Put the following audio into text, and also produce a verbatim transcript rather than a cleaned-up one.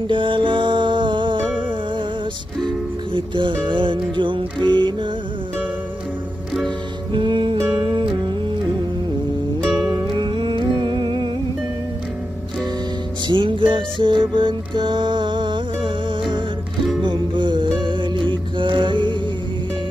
Dalas ke Tanjung Pinang. Hmm. Singgah sebentar membeli kain.